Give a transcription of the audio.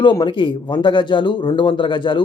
మనకి 100 గజాలు, 200 గజాలు.